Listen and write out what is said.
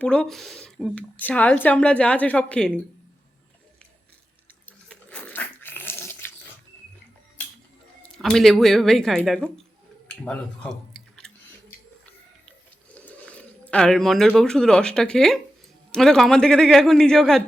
পুরো ছাল চামড়া যা আছে সব খেয়ে নিই। আমি লেবু এভাবেই খাই, দেখো। ভালো খাও। আর মণ্ডলবাবু শুধু রসটা খেয়ে, দেখো আমার দেখে দেখে এখন নিজেও খাচ্ছে।